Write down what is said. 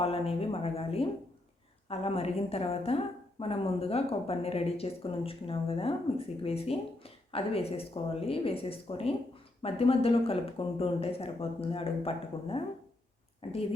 పాలు అనేవి మరగాలి. అలా మరిగిన తర్వాత మనం ముందుగా కొబ్బరిని రెడీ చేసుకుని ఉంచుకున్నాం కదా మిక్సీకి వేసి, అది వేసేసుకోవాలి. వేసేసుకొని మధ్య మధ్యలో కలుపుకుంటూ ఉంటే సరిపోతుంది, అడుగు పట్టకుండా. అంటే ఇది.